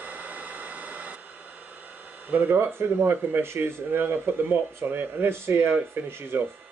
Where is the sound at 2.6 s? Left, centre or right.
Right.